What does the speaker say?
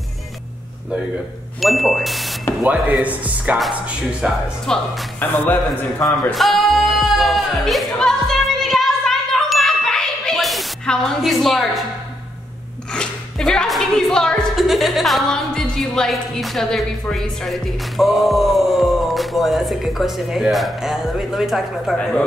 No, you're good. 1 point. What is Scott's shoe size? 12. I'm 11s in Converse. Oh! He's 12s and everything else. I know my baby! What? How long? He's large. If you're asking, he's large. How long did you like each other before you started dating? Oh boy, that's a good question, hey? Yeah. Yeah, let me talk to my partner.